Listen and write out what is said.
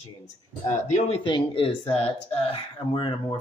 Jeans. The only thing is that I'm wearing a more